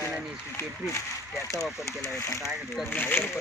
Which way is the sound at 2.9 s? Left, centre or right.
Left.